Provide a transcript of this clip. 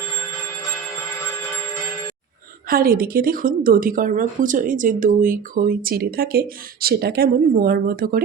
আর এদিকে দেখুন দধিকর্মা পুজোয় যে দই খই চিড়ে থাকে সেটা কেমন মোয়ার মতো করে।